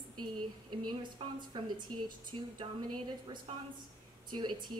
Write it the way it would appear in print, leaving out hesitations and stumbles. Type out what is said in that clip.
The immune response from the Th2 dominated response to a T.